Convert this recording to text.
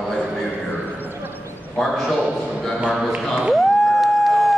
I like being here. Mark Schultz from Denmark, Wisconsin.